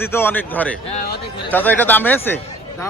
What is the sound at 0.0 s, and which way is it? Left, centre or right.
Speech, centre.